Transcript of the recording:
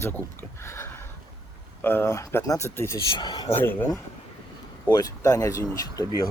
Закупки. 15 тисяч гривень. Ось, Таня Зініч, тобі.